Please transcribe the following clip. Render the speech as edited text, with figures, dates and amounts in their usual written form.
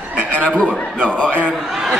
And I blew him. No, oh, and...